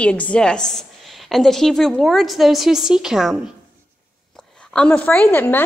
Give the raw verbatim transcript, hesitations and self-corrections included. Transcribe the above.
Exists and that he rewards those who seek him. I'm afraid that many